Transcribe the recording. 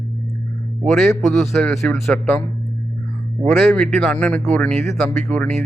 ஒரே பொது சிவில் சட்டம், ஒரே வீட்டில் அண்ணனுக்கு ஒரு நீதி, தம்பிக்கு ஒரு நீதி.